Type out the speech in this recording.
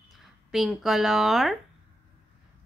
Pink color.